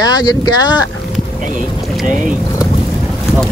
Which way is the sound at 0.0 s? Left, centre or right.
Centre.